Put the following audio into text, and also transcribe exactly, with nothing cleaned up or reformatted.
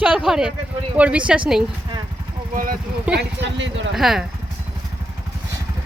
চল ঘরে, ওর বিশ্বাস নেই। হ্যাঁ, ও গলা গাড়ি ছাড়লেই দৌড়াবে। হ্যাঁ।